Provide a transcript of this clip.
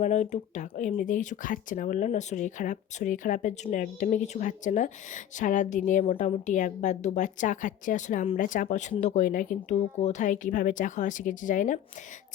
মানে ওই টুকটাক, এমনিতে কিছু খাচ্ছে না, বললাম না শরীর খারাপ, শরীর খারাপের জন্য একদমই কিছু খাচ্ছে না। সারাদিনে মোটামুটি একবার দুবার চা খাচ্ছে। আসলে আমরা চা পছন্দ করি না, কিন্তু কোথায় কীভাবে চা খাওয়া শিখেছে জানি না।